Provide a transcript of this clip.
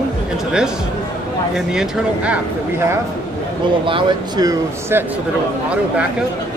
Into this, and the internal app that we have will allow it to set so that it will auto backup.